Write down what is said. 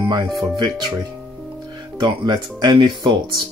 Mind for victory. Don't let any thoughts